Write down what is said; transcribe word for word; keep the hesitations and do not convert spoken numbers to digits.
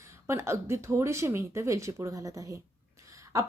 पण अगदी थोडीशी मी इथं वेलची पूड घालत आहे. आपण.